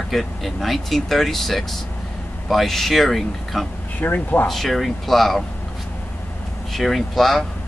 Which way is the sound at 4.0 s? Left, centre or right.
Left.